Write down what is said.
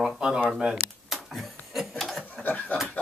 Unarmed men.